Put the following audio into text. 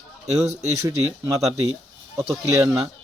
এই সুইটি মাথাটি অত ক্লিয়ার না।